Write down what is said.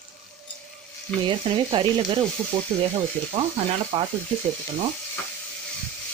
நம்ம ஏற்கனவே கறியில் வேறு உப்பு போட்டு வேக வச்சுருக்கோம், அதனால் பார்த்துக்கிட்டு சேர்த்துக்கணும்.